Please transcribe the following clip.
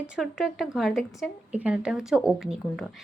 ছোট্ট একটা ঘর দেখছেন, এখানটা হচ্ছে অগ্নিকুণ্ড।